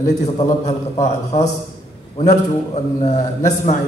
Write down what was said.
التي تتطلبها القطاع الخاص، ونرجو أن نسمع.